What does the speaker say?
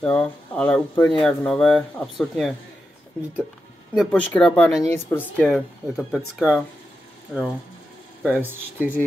Jo, ale úplně jak nové, absolutně, vidíte, nepoškrabané nic, prostě je to pecka, jo, PS4.